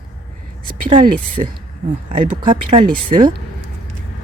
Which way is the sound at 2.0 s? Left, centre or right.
Right.